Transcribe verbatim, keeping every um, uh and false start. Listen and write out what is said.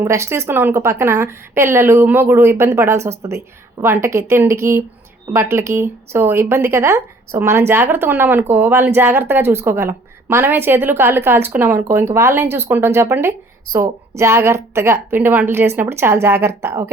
Rest తీసుకున్నాం అనుకో, పక్కన పిల్లలు, మొగుడు ఇబ్బంది పడాల్సి వస్తుంది. వంటకి, తిండికి, బట్టలకి, సో ఇబ్బంది కదా. సో మనం జాగ్రత్తగా ఉన్నామనుకో వాళ్ళని జాగ్రత్తగా చూసుకోగలం. మనమే చేతులు కాళ్ళు కాల్చుకున్నాం అనుకో, ఇంక వాళ్ళని ఏం చూసుకుంటాం చెప్పండి. సో జాగ్రత్తగా పిండి వంటలు చేసినప్పుడు చాలా జాగ్రత్త. ఓకే.